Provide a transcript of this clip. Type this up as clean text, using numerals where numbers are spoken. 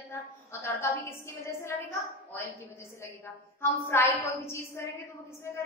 और तड़का भी किसकी वजह से लगेगा? ऑयल की वजह से लगेगा। हम फ्राई कोई भी चीज करेंगे तो वो किसमें करेंगे?